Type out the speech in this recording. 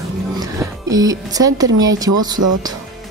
И центр меняете вот сюда вот.